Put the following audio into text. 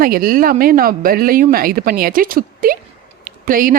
எல்லாமே நான் வெள்ளையும் இது பண்ணியாச்சு, சுற்றி பிளெயினாக.